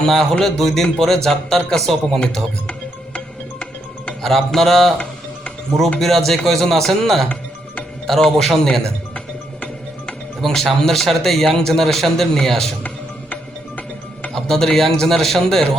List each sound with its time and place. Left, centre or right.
0.0 s speech: centre
4.2 s speech: centre
6.0 s speech: centre
10.4 s speech: centre
13.3 s music: left
14.3 s speech: centre